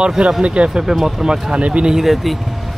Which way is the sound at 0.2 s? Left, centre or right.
Right.